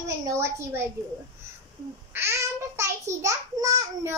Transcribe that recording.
Even know what he will do. And besides, he does not know.